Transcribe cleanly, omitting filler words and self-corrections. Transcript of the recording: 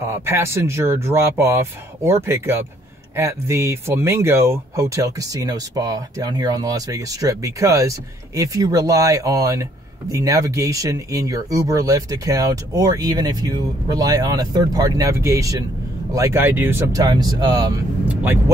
Passenger drop-off or pickup at the Flamingo Hotel Casino Spa down here on the Las Vegas Strip, because if you rely on the navigation in your Uber Lyft account, or even if you rely on a third-party navigation like I do sometimes, like.